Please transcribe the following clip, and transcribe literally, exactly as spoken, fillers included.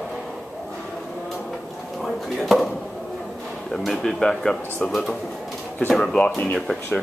Am I clear? Yeah, maybe back up just a little, because you were blocking your picture.